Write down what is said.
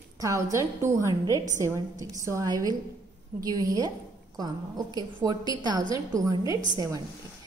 1270. So I will give here comma. Okay, 40,270.